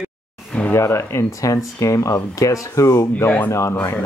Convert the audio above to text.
We got an intense game of Guess Who going on right